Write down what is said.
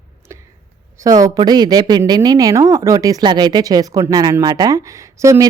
So ఇప్పుడు ఇదే పిండిని నేను రోటీస్ లాగా అయితే చేసుకుంటున్నాను అనమాట. సో మీరు